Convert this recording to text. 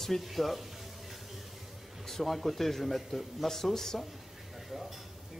Ensuite, sur un côté, je vais mettre ma sauce. D'accord.